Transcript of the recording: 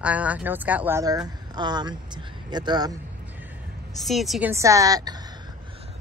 I know it's got leather. You got the seats you can set.